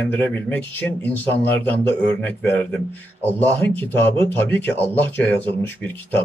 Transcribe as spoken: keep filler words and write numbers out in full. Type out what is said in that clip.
Değerlendirebilmek için insanlardan da örnek verdim. Allah'ın kitabı tabii ki Allahça yazılmış bir kitap.